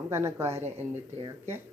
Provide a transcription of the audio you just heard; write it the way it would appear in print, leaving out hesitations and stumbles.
I'm going to go ahead and end it there, okay?